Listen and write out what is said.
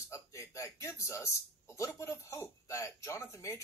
Update that gives us a little bit of hope that Jonathan Majors.